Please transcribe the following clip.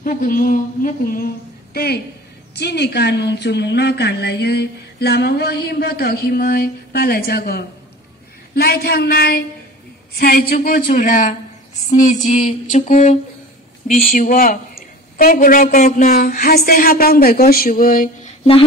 Hukumu mukumu tei chini kanmung chumung no kanlaiwi lamao himbotok himwi palaijago. Laithangnai saichuku jora 79 bisio Kokborok kokno haste haphang bai gosiwi.